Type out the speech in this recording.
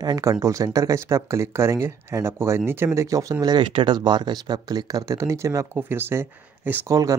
And control centre का, इस पर आप क्लिक करेंगे। एंड आपको गाइस नीचे में देखिए ऑप्शन मिलेगा स्टेटस बार का, इस पर आप क्लिक करते हैं तो नीचे में आपको फिर से स्क्रॉल करना।